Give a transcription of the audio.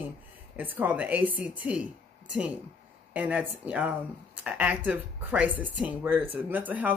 It's called the ACT team, and that's an active crisis team, where it's a mental health.